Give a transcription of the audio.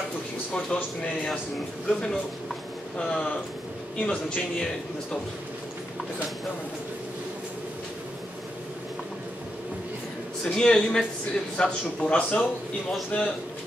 Фактор Хикс, който още не е ясен какъв е, но има значение местото. Така, да. Самия лимец е достатъчно порасъл и може да